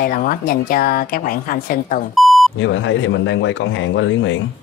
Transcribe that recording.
Đây là mod dành cho các bạn fan Sơn Tùng. Như bạn thấy thì mình đang quay con hàng của anh Lý Nguyễn.